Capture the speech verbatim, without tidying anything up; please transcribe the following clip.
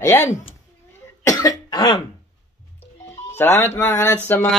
Ayan. Salamat mga kanats sa mga